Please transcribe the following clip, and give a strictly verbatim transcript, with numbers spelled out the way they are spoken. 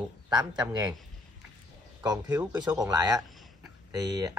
tám trăm ngàn. Còn thiếu cái số còn lại á thì.